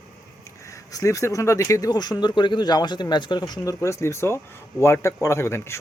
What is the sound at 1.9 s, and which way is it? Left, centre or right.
Speech, left.